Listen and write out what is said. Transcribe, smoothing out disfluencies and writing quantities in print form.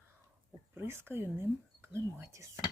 Оприскаю ним клематіси.